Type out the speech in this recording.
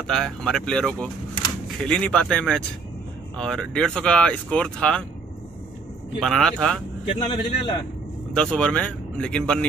है हमारे प्लेयरों को, खेल ही नहीं पाते हैं मैच। और 150 का स्कोर था, बनाना था। कितना में भेजले ला? 10 ओवर में, लेकिन बन नहीं।